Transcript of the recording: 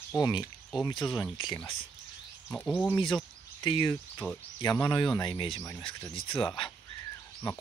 近江大溝に来ています。大溝っていうと山のようなイメージもありますけど、実は、